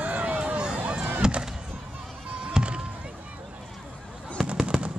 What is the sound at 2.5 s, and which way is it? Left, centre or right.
Fireworks, right.